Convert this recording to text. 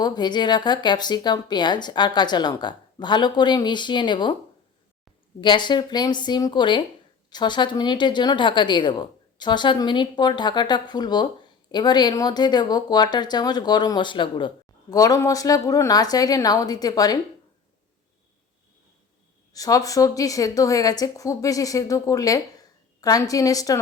ভেজে রাখা ক্যাপসিকাম, পেঁয়াজ আর কাঁচা লঙ্কা ভালো করে মিশিয়ে নেব। গ্যাসের ফ্লেম সিম করে 6-7 মিনিটের জন্য ঢাকা দিয়ে দেবো। 6-7 মিনিট পর ঢাকাটা খুলবো। এবারে এর মধ্যে দেব কোয়ার্টার চামচ গরম মশলা গুঁড়ো। গরম মশলা গুঁড়ো না চাইলে নাও দিতে পারেন। সব সবজি সেদ্ধ হয়ে গেছে। খুব বেশি সেদ্ধ করলে ক্রাঞ্চিনেসটা